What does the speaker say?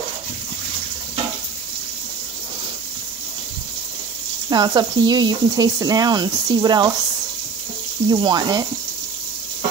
Now it's up to you. You can taste it now and see what else you want in it.